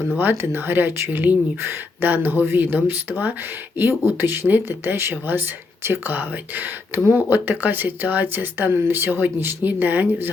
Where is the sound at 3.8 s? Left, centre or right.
Right.